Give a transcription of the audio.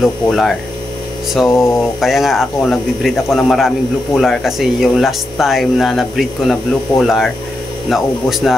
Blue Polar. So kaya nga ako nagbi-breed ako ng maraming blue polar kasi yung last time na na-breed ko na blue polar, naubos na.